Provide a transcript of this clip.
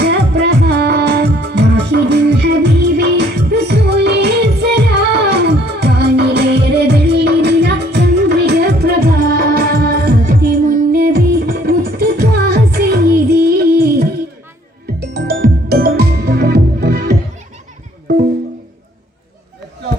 പ്രഭ വാഹിദിൻ ഹബീബി റസൂലേ സലാം വാനിലേറെ വെള്ളി നില ചന്ദ്രിക പ്രഭ ഖാത്തിമുന്നബി മുത്ത് ത്വാഹ സയ്യിദി.